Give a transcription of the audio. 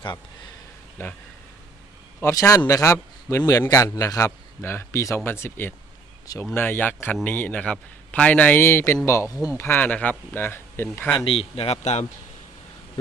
ครับ นะ ออปชั่นนะครับเหมือนเหมือนกันนะครับนะปี 2011 โฉมหน้ายักษ์คันนี้นะครับ ภายในนี่เป็นเบาะหุ้มผ้านะครับนะเป็นผ้าดีนะครับตาม